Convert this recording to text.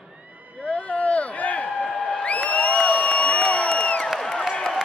Yeah!